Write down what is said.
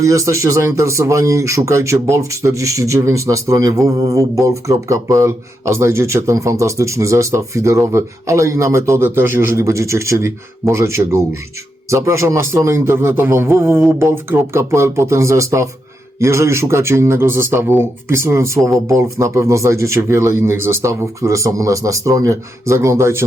Jeżeli jesteście zainteresowani, szukajcie Bolf 49 na stronie www.bolf.pl, a znajdziecie ten fantastyczny zestaw feederowy, ale i na metodę też, jeżeli będziecie chcieli, możecie go użyć. Zapraszam na stronę internetową www.bolf.pl po ten zestaw. Jeżeli szukacie innego zestawu, wpisując słowo Bolf, na pewno znajdziecie wiele innych zestawów, które są u nas na stronie. Zaglądajcie.